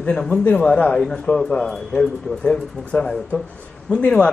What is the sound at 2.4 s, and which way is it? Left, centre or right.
A man's voice, left.